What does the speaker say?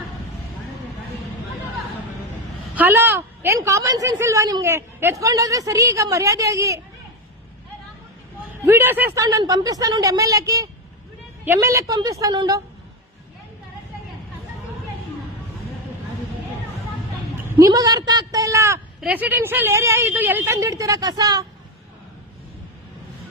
Hello, ಏನ್ common sense ಇಲ್ವಾ ನಿಮ್ಗೆ? ಎತ್ಕೊಂಡೋದ್ರೆ ಸರಿ ಈಗ ಮರ್ಯಾದೆಯಾಗಿ. వీడియో చేస్తాను, నన్ను పంపిస్తాను. ఎమ్మెల్యేకి, ఎమ్మెల్యేకి పంపిస్తాను. ನಿಮಗ ಅರ್ಥ ಆಗ್ತಾ ಇಲ್ಲ. ರೆಸಿಡೆನ್ಷಿಯಲ್ ಏರಿಯಾ ಇದು, ಎಲ್ಲಿ ತಂದಿಡ್ತೀರಾ ಕಸ?